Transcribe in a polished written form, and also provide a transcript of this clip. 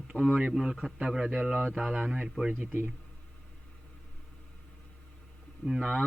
ওমর ইবনুল খাত্তাব রাদিয়াল্লাহু তাআলা আনহুর পরিচিতি। নাম।